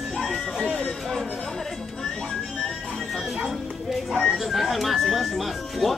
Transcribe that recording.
Más, más, más.